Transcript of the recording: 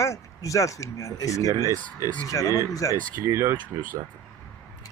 Güzel film yani. Eski Filmlerin güzel ama güzel. Eskiliğiyle ölçmüyoruz zaten.